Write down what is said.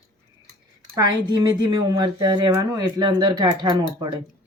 પાણી ધીમે ધીમે ઉમેરતા રહેવાનું, એટલે અંદર ગાંઠા ન પડે.